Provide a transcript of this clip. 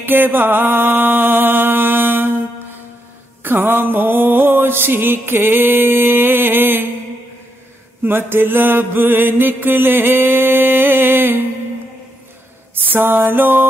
के बाद खामोशी के मतलब निकले सालों।